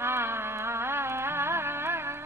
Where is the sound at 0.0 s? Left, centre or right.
Right.